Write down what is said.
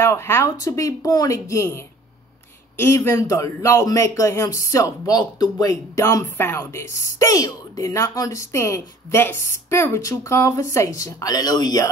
How to be born again. Even the lawmaker himself walked away dumbfounded. Still did not understand that spiritual conversation. Hallelujah.